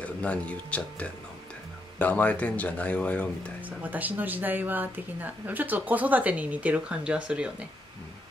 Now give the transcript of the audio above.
何言っちゃってんのみたいな、甘えてんじゃないわよみたいな。私の時代は的な、ちょっと子育てに似てる感じはするよね。